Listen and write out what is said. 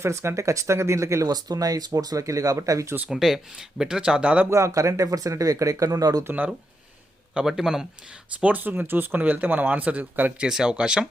Affairs కంటే ఖచ్చితంగా దీంట్లోకి వెళ్ళి వస్తున్నాయి స్పోర్ట్స్లోకి వెళ్ళి కాబట్టి అవి చూసుకుంటే బెటర్. దాదాపుగా కరెంట్ అఫైర్స్ అనేటివి ఎక్కడెక్కడ నుండి అడుగుతున్నారు కాబట్టి మనం స్పోర్ట్స్ చూసుకొని వెళ్తే మనం ఆన్సర్ కరెక్ట్ చేసే అవకాశం.